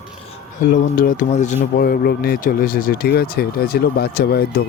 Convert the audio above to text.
Hello বন্ধুরা, তোমাদের জন্য পরের ব্লগ নিয়ে চলে এসেছে, ঠিক আছে? এটা ছিল বাচ্চা ভাইয়ের দোকান।